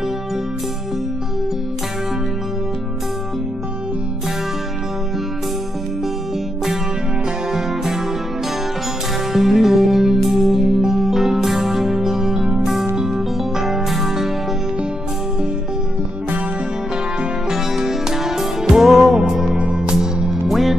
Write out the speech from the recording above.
Oh, when